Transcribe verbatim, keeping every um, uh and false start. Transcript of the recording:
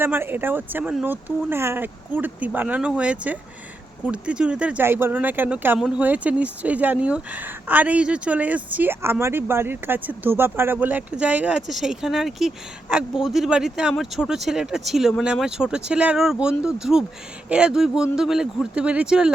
আমার এটা হচ্ছে আমার নতুন, হ্যাঁ, কুর্তি বানানো হয়েছে। কুর্তি চুড়িদার যাই বলো না কেন, কেমন হয়েছে নিশ্চয়ই জানিও। আর এই যে চলে এসেছি আমারই বাড়ির কাছে ধোবাপাড়া বলে একটা জায়গা আছে, সেইখানে আর কি এক বৌদির বাড়িতে আমার ছোট ছেলেটা ছিল, মানে আমার ছোট ছেলে আর ওর বন্ধু ধ্রুব, এরা দুই বন্ধু মিলে ঘুরতে বেরিয়েছিল।